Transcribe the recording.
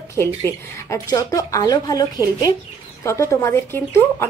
খেলবে, আর যত আলো ভালো খেলবে তত তোমাদের কিন্তু।